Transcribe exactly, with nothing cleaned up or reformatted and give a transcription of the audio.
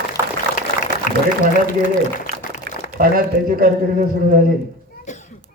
बरे ठाण्यात गेले, ठाण्यात त्यांची कारकीर्द सुरू झाली.